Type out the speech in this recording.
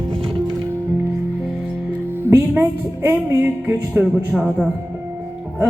Bilmek en büyük güçtür bu çağda.